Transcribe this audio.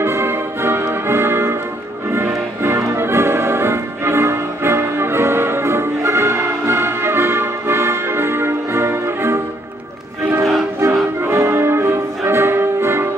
(no speech)